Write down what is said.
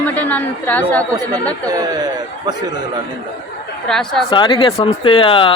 ಮಟ್ಟ ನಾನು ತ್ರಾಸ ಆಗೋದನ್ನೆಲ್ಲ ಬಸ್ ಇರೋದಿಲ್ಲ ಅಲ್ಲಿಂದ. ತ್ರಾಸ. ಸಾರಿಗೆ ಸಂಸ್ಥೆಯ.